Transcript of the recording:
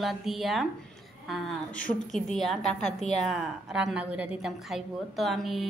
দিয়া আর শুটকি দিয়া ডাঁটা দিয়া রান্না করে দিতাম, খাইবো। তো আমি।